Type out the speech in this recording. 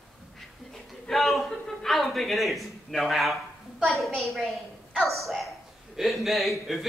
No, I don't think it is, nohow. But it may rain elsewhere. It may, if